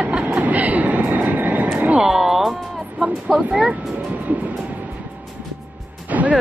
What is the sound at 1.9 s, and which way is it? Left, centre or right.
Speech, centre.